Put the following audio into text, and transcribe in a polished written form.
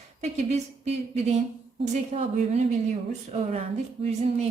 Peki biz bir bireyin zeka bölümünü biliyoruz, öğrendik. Bu bizim ne